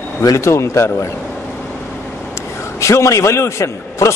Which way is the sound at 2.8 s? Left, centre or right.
Left.